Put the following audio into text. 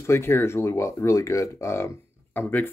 Plate carrier is really good. I'm a big